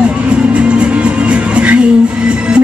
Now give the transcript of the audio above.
Hay.